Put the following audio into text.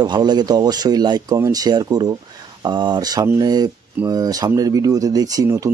ভালো লাগে তো অবশ্যই like comment share করো। আর সামনের ভিডিওতে দেখছি নতুন।